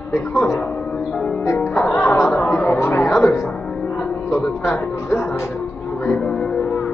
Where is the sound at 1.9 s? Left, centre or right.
Left.